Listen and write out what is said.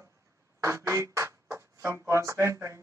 will be some constant times.